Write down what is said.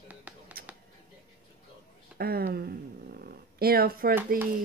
You know, for the